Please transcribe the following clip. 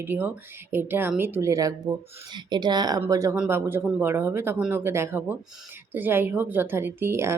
Ready হও, এটা আমি তুলে রাখবো। এটা যখন বাবু যখন বড় হবে তখন ওকে দেখাবো। তো যাই হোক, যথারীতি।